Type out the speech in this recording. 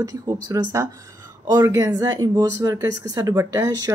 बहुत ही खूबसूरत सा organza emboss work का इसके साथ दुपट्टा है।